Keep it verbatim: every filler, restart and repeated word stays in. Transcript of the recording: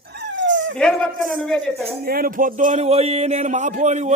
నేను బతకన్నా నువ్వే చేస్తావా? నేను పొద్దుని పోయి, నేను మా పోని.